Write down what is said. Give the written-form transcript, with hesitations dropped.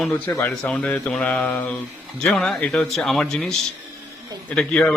হচ্ছে বাইরের সাউন্ডে তোমরা যেও না, এটা হচ্ছে আমার জিনিস। এটা কিভাবে।